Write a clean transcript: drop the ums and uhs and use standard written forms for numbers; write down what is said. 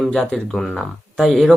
জাতির দুর্নাম। তাই।